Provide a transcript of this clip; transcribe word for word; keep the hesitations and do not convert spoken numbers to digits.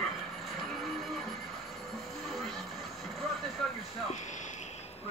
You brought this on yourself.